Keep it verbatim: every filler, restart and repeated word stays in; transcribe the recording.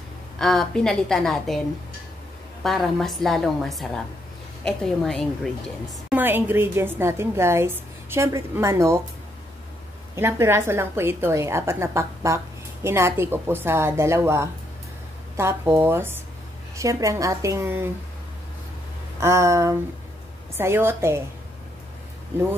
Uh, pinalitan natin para mas lalong masarap. Ito yung mga ingredients. Mga ingredients natin guys, syempre manok. Ilang piraso lang po ito eh. Apat na pakpak. Hinati ko po sa dalawa. Tapos, syempre ang ating um, sayote.